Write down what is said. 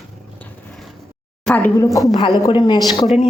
আলুগুলো খুব ভালো করে ম্যাশ করে নিয়ে।